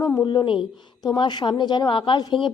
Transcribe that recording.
মূল্য নেই। তোমার সামনে যেন আকাশ ভেঙে।